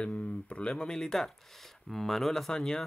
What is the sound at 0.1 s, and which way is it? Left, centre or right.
Speech, left.